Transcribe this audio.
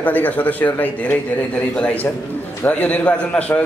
पालिका सदस्यहरूलाई धेरै धेरै धेरै बधाई छ र यो निर्वाचनमा सहयोग।